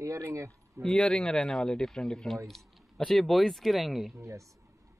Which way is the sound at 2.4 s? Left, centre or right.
Centre.